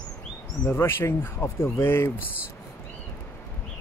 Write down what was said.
And the rushing of the waves.